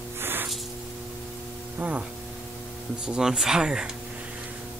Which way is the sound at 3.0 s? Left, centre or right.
Centre.